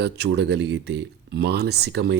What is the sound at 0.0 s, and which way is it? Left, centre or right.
Speech, right.